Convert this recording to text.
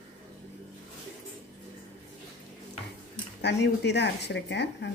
தண்ணி ஊற்றி தான் அரைச்சிருக்கேன்.